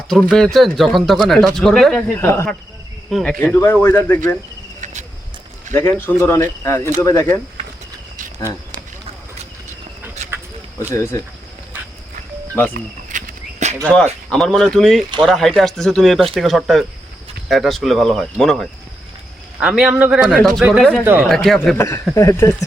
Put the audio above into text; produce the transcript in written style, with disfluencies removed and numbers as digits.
Bathroom পেয়েছেন, যখন তখন অ্যাটাচ করবে। হিন্দু ভাই ওয়েদার দেখবেন, দেখেন সুন্দর অনেক। হ্যাঁ হিন্দু ভাই দেখেন, হ্যাঁ হয়েছে হয়েছে, বাস। সোহাগ, আমার মনে হয় তুমি ওরা হাইটে আসতেছে, তুমি এই পাশ থেকে শর্টটা অ্যাটাচ করলে ভালো হয় মনে হয়। আমি আপনাকে অ্যাটাচ করবে, এটাকে আপনি।